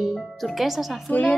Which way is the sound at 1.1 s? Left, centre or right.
Left.